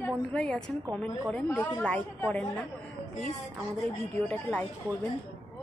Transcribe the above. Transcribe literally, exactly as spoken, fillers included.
বন্ধুরাই আছেন, কমেন্ট করেন, দেখি লাইক করেন না। প্লিজ আমাদের এই ভিডিওটাকে লাইক করবেন।